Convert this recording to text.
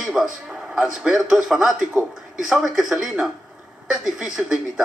Ansberto es fanático y sabe que Selena es difícil de imitar.